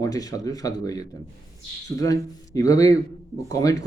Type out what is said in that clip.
মঠের সাধু সাধু হয়ে যেতেন। সুতরাং এভাবে কমেন্ট।